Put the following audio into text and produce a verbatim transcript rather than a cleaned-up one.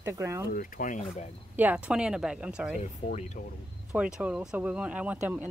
The ground. There's twenty in a bag. Yeah, twenty in a bag. I'm sorry. So forty total. forty total. So we're going. I want them in.